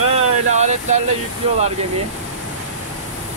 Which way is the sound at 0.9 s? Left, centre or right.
Centre.